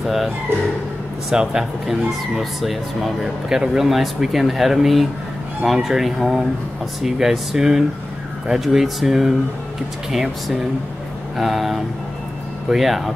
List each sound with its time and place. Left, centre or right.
0.0 s speech: centre
1.3 s speech: centre
11.3 s speech: centre